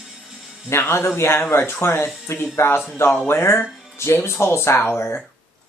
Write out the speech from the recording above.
Now that we have our $250,000 winner, James Holzhauer.